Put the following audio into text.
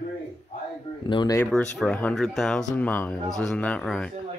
No neighbors for 100,000 miles, isn't that right?